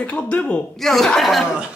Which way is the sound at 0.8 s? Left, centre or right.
Centre.